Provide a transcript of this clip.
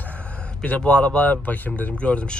Bir de bu arabaya bir bakayım dedim. Gördüm.